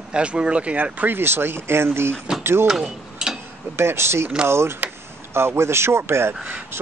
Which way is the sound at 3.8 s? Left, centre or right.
Right.